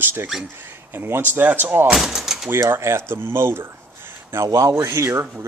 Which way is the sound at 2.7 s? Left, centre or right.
Right.